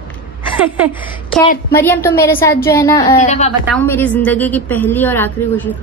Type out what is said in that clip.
खैर मरियम, तुम मेरे साथ जो है ना, दफा बताऊं मेरी जिंदगी की पहली और आखिरी खुशी।